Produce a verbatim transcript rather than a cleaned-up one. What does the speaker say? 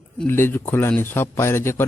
লেজ খোলা নেই, সব পায়রা যে।